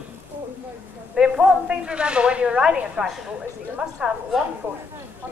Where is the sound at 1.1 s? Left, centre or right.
Centre.